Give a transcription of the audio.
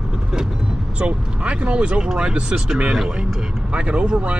So I can always override the system manually. I can override.